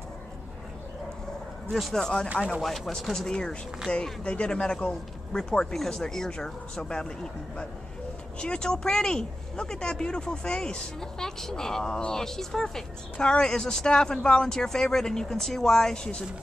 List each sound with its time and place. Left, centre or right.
1.7 s speech: centre
2.0 s speech: centre
2.6 s speech: centre